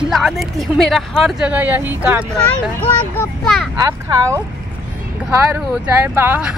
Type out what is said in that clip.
खिला देती हूँ। मेरा हर जगह यही काम रहता है। आप खाओ, घर हो चाहे बाहर।